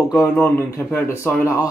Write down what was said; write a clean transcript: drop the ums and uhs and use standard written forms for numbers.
Going on and comparing the song, you're like, oh,